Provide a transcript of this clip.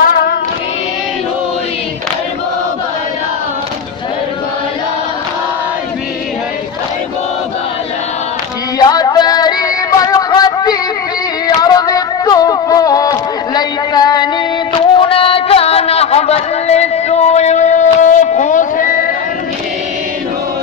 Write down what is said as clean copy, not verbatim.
रंगीन हुई करबो बला, करबला आज भी है करबो बला। या तरीब अल-खती फी अर्ज़ तुफूफ, लैतनी दूनका नहबल लिस्सुयूफ। रंगीन।